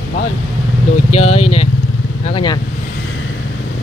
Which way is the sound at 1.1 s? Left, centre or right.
Left.